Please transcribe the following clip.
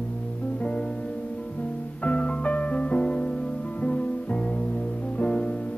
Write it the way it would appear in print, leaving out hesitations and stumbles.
(no speech)